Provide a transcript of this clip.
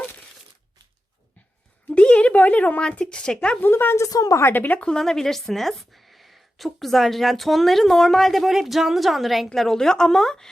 Diğeri böyle romantik çiçekler. Bunu bence sonbaharda bile kullanabilirsiniz. Çok güzel. Yani tonları normalde böyle hep canlı canlı renkler oluyor ama